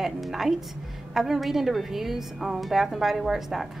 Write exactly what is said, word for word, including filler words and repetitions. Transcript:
At night. I've been reading the reviews on bath and body works dot